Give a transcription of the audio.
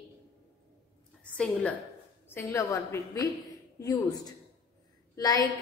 Singular. Singular verb will be used. Like